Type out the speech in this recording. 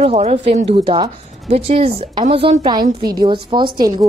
Horror film Dhootha, which is Amazon Prime Video's first Telugu